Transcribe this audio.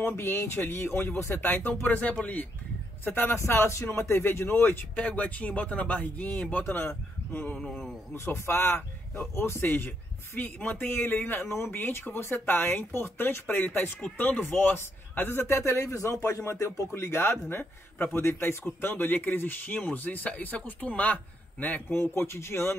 Ambiente ali onde você está. Então, por exemplo, ali, você está na sala assistindo uma TV de noite, pega o gatinho, bota na barriguinha, bota no sofá, ou seja, mantém ele ali no ambiente que você está. É importante para ele estar escutando voz. Às vezes até a televisão pode manter um pouco ligada, né? Para poder estar escutando ali aqueles estímulos e se acostumar, né, com o cotidiano.